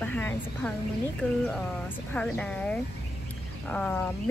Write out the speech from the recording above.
បង្ហាញសភៅមួយនេះគឺសភៅដែល